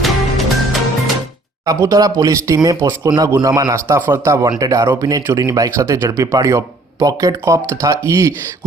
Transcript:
Saputara police ટીમે પોસ્કોના ગુનામાં નાસતા ફરતા વોન્ટેડ આરોપીને ચોરીની બાઇક સાથે ઝડપી પાડ્યો. પોકેટ કોપ તથા ઈ.